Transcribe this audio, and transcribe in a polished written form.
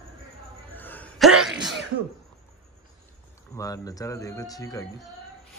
मार नजारा देखो, छींक आ गई।